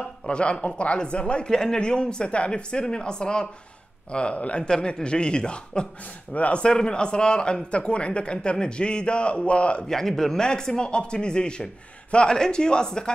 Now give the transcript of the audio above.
رجاء انقر على الزر like، لأن اليوم ستعرف سر من أسرار الإنترنت الجيدة، سر من أسرار ان تكون عندك انترنت جيدة ويعني بال maximum optimization. فال MTU أصدقائي.